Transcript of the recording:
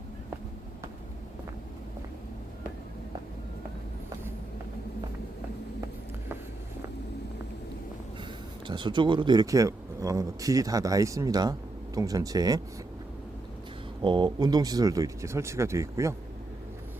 자, 저쪽으로도 이렇게 길이 다 나 있습니다. 동 전체에. 운동시설도 이렇게 설치가 되어 있고요.